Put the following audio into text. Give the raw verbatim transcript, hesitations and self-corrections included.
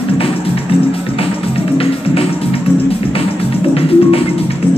(no speech)